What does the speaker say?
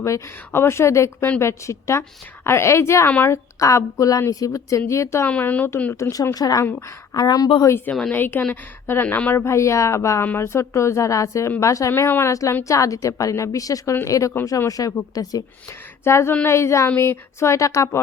অবশ্যই দেখবেন বেডশিটটা। আর এই যে আমার কাপগুলা নিছি, বুঝছেন, যেহেতু আমার নতুন নতুন সংসার আরম্ভ হয়েছে, মানে এইখানে ধরেন আমার ভাইয়া বা আমার ছোট্ট যারা আছে বাসায় মেহমান আসলে আমি চা দিতে পারি না, বিশ্বাস করেন এরকম সমস্যায় ভুগতেছি। যার জন্য এই যে আমি 6টা কাপ।